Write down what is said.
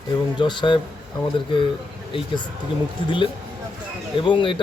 এবং জজ সাহেব আমাদেরকে এই কেস থেকে মুক্তি দিলেন এবং এটা।